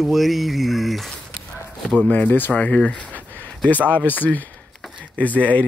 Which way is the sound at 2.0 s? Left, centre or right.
Left.